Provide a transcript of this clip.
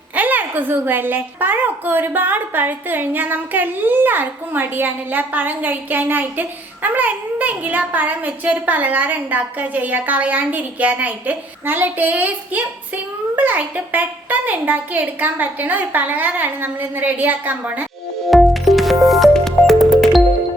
എല്ലാവർക്കും സുഖമല്ലേ? പഴമൊക്കെ ഒരുപാട് പഴുത്ത് കഴിഞ്ഞാൽ നമുക്ക് എല്ലാവർക്കും മടിയാണല്ലേ പഴം കഴിക്കാനായിട്ട്. നമ്മൾ എന്തെങ്കിലും ആ പഴം വെച്ച് ഒരു പലഹാരം ഉണ്ടാക്കുക ചെയ്യുക, കളയാണ്ടിരിക്കാനായിട്ട്. നല്ല ടേസ്റ്റിയും സിമ്പിളായിട്ട് പെട്ടെന്ന് ഉണ്ടാക്കി എടുക്കാൻ പറ്റണ ഒരു പലഹാരമാണ് നമ്മളിന്ന് റെഡിയാക്കാൻ പോണത്.